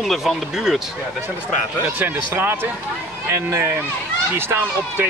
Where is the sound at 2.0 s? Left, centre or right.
Right.